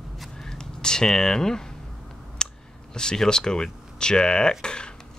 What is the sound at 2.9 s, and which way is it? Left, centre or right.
Speech, left.